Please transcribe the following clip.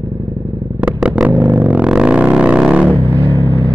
(no speech)